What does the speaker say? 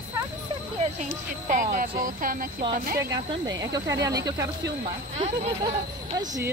Sabe se aqui a gente pega voltando aqui também? Pode pegar também. É que eu quero ir ali que eu quero filmar. Imagina.